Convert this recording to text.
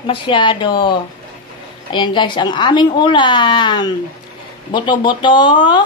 Masyado. Ayan guys, ang aming ulam. Buto-buto.